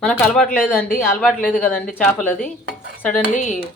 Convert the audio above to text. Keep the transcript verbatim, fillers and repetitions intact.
మనకు అలవాటు లేదండి, అలవాటు లేదు కదండి చేపలది. సడన్లీ.